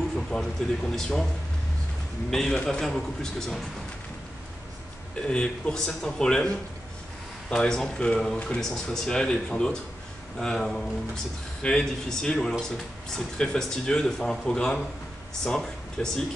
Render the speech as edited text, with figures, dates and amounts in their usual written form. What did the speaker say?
On peut rajouter des conditions, mais il ne va pas faire beaucoup plus que ça. Et pour certains problèmes, par exemple reconnaissance faciale et plein d'autres, c'est très difficile, ou alors c'est très fastidieux de faire un programme simple, classique.